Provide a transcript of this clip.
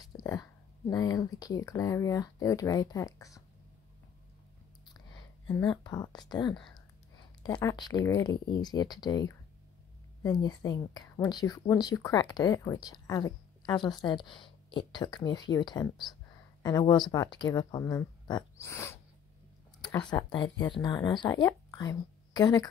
To the nail, the cuticle area, build your apex, and that part's done. They're actually really easier to do than you think. Once you've cracked it, which as I said, it took me a few attempts, and I was about to give up on them, but I sat there the other night and I was like, yep, I'm gonna